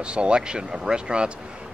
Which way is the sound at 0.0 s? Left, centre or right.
Right.